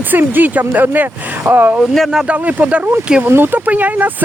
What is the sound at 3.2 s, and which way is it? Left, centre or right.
Speech, right.